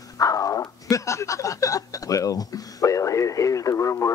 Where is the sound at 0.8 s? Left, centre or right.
Left.